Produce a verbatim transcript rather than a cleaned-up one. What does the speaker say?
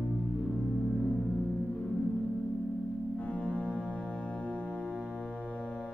(no speech)